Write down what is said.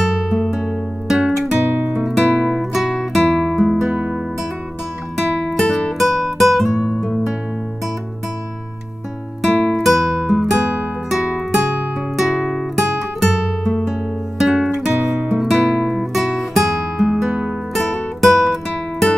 (no speech)